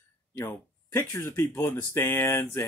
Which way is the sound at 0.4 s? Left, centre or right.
Left.